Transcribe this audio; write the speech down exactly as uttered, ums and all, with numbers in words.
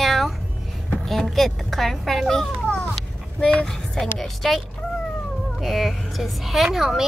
Now, and get the car in front of me moved so I can go straight. Here, just handhold me.